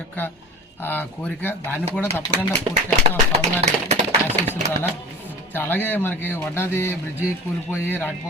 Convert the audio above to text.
యొక్క కోరిక, దాన్ని కూడా తప్పకుండా పూర్తి చేస్తాం స్వామివారి ఆశీస్సుల ద్వారా. అలాగే మనకి వడ్డాది బ్రిడ్జి కూలిపోయి రాకపో.